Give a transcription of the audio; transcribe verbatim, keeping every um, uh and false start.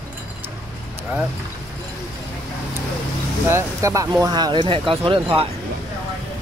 Đấy. Đấy, các bạn mua hàng liên hệ có số điện thoại.